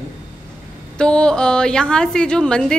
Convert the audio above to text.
तो यहाँ से जो मंदिर